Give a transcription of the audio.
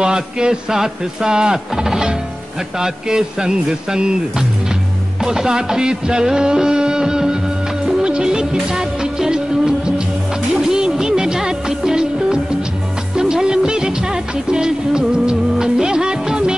के साथ साथ घटा के संग संग, ओ साथी चल। मुझे लेके साथ चल तू, यूं ही दिन रात चल तू, संभल मेरे साथ चल तू, ले हाथों में।